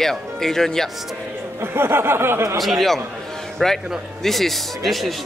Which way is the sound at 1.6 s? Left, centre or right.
Right.